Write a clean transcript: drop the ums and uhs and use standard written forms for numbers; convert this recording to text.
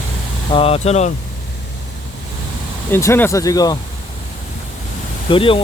저는 인천에서 지금 거리에.